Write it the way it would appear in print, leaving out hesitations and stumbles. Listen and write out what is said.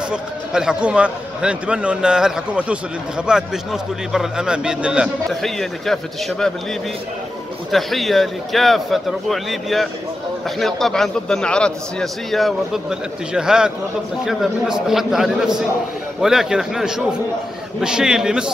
يوفق هالحكومة، إحنا نتمنى ان هالحكومة توصل للانتخابات باش نوصلوا لبر الأمان بإذن الله. تحية لكافة الشباب الليبي وتحية لكافة ربوع ليبيا. إحنا طبعا ضد النعرات السياسية وضد الاتجاهات وضد كذا بالنسبة حتى على نفسي، ولكن إحنا نشوفوا بالشيء اللي يمس.